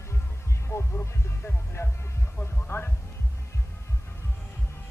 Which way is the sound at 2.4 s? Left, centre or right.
Left.